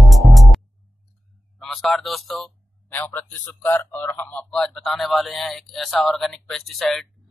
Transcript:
नमस्कार दोस्तों, मैं हूं प्रत्युष सुपकर और हम आपको आज बताने वाले हैं एक ऐसा ऑर्गेनिक पेस्टिसाइड।